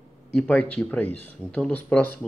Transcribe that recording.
E partir para isso. Então, nos próximos